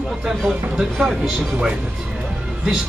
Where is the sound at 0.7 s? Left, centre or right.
Centre.